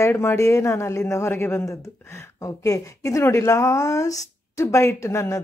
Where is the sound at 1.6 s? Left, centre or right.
Left.